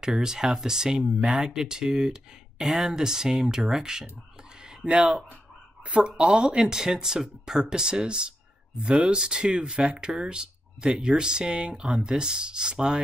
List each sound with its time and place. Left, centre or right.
0.0 s speech: centre
4.8 s speech: right